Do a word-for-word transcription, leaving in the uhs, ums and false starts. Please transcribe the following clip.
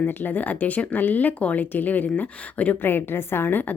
വന്നിട്ടുള്ളത്. അത്യാവശ്യം നല്ല ക്വാളിറ്റിയിൽ വരുന്ന ഒരു പ്രേ ഡ്രസ്സാണ്.